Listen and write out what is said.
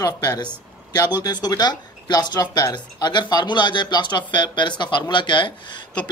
Of Paris. क्या बोलते हैं इसको बेटा? Plaster of Paris. अगर फार्मूला आ जाए प्लास्टर ऑफ पेरिस का फार्मूला क्या है, तो।